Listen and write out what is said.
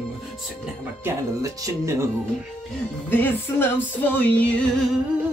So now I gotta let you know, this love's for you.